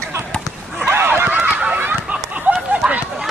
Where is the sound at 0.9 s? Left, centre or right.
Right.